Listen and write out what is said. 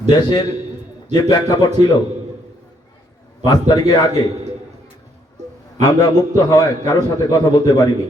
দেশের যে প্রেক্ষাপট ছিল 5 তারিখের আগে আমরা মুক্ত হওয়ায় কারোর সাথে কথা বলতে পারিনি।